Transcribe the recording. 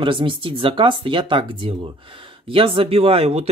Разместить заказ я так делаю. Я забиваю вот